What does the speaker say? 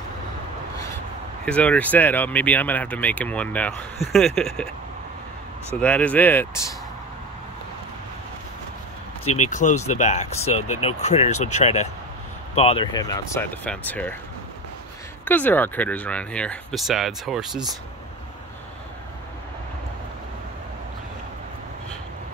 His owner said, oh, maybe I'm gonna have to make him one now. So that is it. So you may close the back so that no critters would try to bother him outside the fence here. Because there are critters around here besides horses.